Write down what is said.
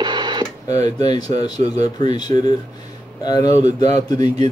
All right, thanks, Hot Shows. I appreciate it. I know the doctor didn't get